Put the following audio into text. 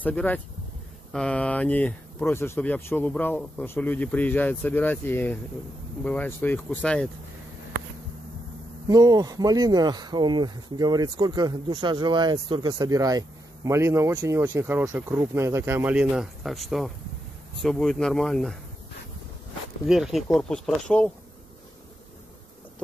Собирать. Они просят, чтобы я пчел убрал, потому что люди приезжают собирать, и бывает, что их кусает. Но малина, он говорит, сколько душа желает, столько собирай. Малина очень и очень хорошая, крупная такая малина, так что все будет нормально. Верхний корпус прошел.